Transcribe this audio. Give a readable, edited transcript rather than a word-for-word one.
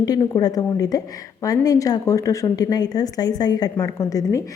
ಶುಂಠಿನೂ ಕೂಡ ತೊಗೊಂಡಿದ್ದೆ. 1 ಇಂಚ್ ಆಗುವಷ್ಟು ಶುಂಠಿನ ಈ ಥರ ಸ್ಲೈಸಾಗಿ ಕಟ್ ಮಾಡ್ಕೊತಿದ್ದೀನಿ.